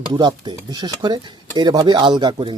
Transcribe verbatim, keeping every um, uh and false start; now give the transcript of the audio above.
দূরাত্বে, বিশেষ করে এরভাবে আলগা করে।